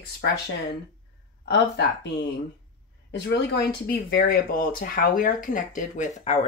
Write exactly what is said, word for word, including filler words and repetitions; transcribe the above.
Expression of that being is really going to be variable to how we are connected with our.